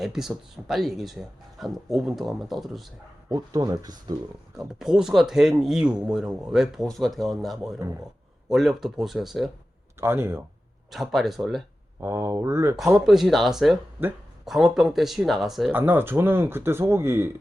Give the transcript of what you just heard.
에피소드 좀 빨리 얘기해 주세요. 한 5분 동안만 떠들어 주세요. 어떤 에피소드? 그러니까 뭐 보수가 된 이유 뭐 이런 거. 왜 보수가 되었나 뭐 이런 거. 원래부터 보수였어요? 아니에요. 좌빨에서 원래? 아, 원래 광우병 시위 나갔어요? 네? 광우병 때 시위 나갔어요? 안 나와. 저는 그때 소고기.